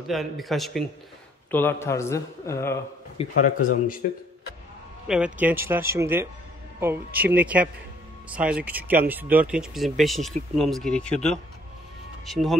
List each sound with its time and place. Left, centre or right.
0.0 s a man's voice: centre
3.2 s a man's voice: left
5.0 s speech: centre